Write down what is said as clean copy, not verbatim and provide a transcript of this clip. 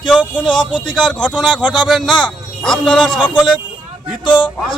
কেউ কোনো অপ্রতিকার ঘটনা ঘটাবেন না। আপনারা সকলে ভীত।